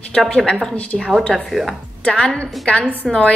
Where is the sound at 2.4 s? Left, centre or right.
Left.